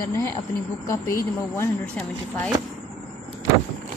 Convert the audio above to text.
करना है अपनी बुक का पेज नंबर 175।